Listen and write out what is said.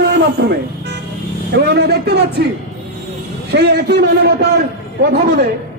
মাধ্যমে। এবং আমরা দেখতে পাচ্ছি সেই একই মানবতার কথা বলে।